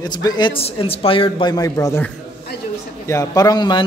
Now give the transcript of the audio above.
It's inspired by my brother. Ah, Joseph. Yeah, parang man.